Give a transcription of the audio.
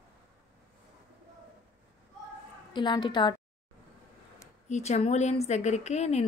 ఇలాంటి ఈ చమోలియన్స్ దగ్గరికి నేను.